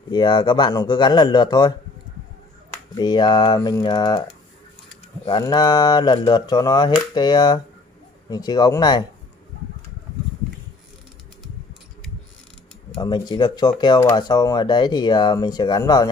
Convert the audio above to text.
Thì các bạn cũng cứ gắn lần lượt thôi. Thì mình gắn lần lượt cho nó hết cái những chiếc ống này. Và mình chỉ việc cho keo vào sau rồi đấy thì mình sẽ gắn vào nha.